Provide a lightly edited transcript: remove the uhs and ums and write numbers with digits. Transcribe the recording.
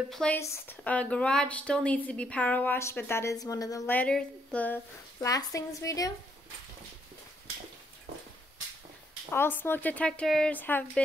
Replaced. Garage still needs to be power washed, but that is one of the last things we do. All smoke detectors have been